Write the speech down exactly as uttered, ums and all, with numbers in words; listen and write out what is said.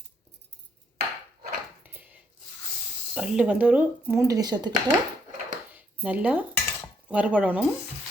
எள்ளு வந்து ஒரு மூன்று நிமிஷத்துக்கிட்ட நல்லா வறுபடணும்.